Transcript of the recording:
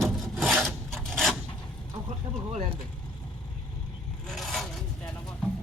เอาถ้าพูดเขาก็แลนไป แลนแล้วก็